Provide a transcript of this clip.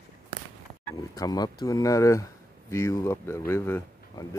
We come up to another view of the river on